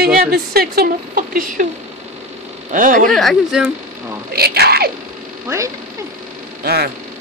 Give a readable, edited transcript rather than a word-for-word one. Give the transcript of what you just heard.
They having sex on my fucking shoe. I can zoom. Oh. What are you doing? What?